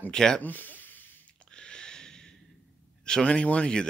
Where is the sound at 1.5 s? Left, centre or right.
Centre.